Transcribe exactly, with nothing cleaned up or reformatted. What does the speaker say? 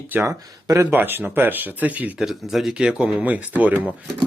Передбачено, перше, це фільтр, завдяки якому ми створюємо.